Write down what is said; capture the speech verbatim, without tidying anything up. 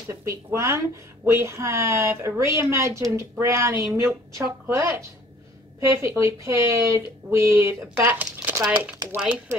The big one. We have a reimagined brownie milk chocolate, perfectly paired with batch baked wafers.